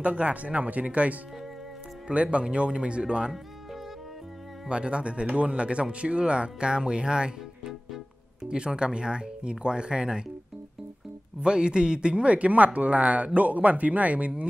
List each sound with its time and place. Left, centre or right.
0.0 s speech: right
2.3 s speech: right
4.6 s speech: right
11.4 s speech: right